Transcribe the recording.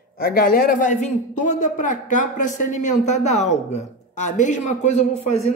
A galera vai vir toda para cá para se alimentar da alga. A mesma coisa eu vou fazer.